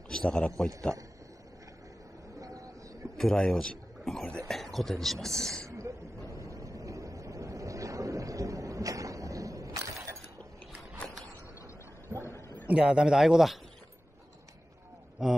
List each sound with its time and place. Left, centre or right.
0.1 s a man's voice: centre
3.2 s speech: centre
5.7 s a sound: right
12.1 s a sound: centre
12.6 s speech: centre
15.2 s speech: centre